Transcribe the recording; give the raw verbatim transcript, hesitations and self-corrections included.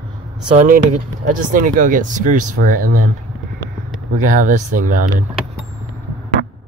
So I need to, I just need to go get screws for it, and then we can have this thing mounted.